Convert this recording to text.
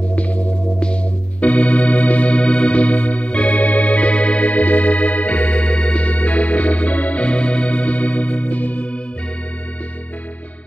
(no speech)